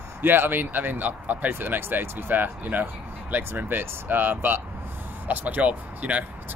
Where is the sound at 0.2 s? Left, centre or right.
Right.